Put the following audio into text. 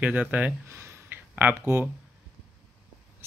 किया जाता है। आपको।